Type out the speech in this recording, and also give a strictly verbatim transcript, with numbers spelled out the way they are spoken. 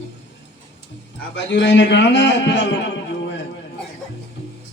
આ બાજુ રહીને ગણો ને, પેલા લોકો જોવે.